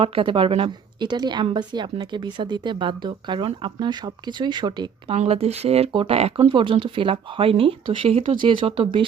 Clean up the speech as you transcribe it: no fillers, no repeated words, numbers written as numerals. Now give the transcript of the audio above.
আটকাতে পারবে না। ইটালি এম্বাসি আপনাকে ভিসা দিতে বাধ্য, কারণ আপনার সব কিছুই সঠিক। বাংলাদেশের কোটা এখন পর্যন্ত ফিল আপ হয়নি, তো সেহেতু যে যত বেশি।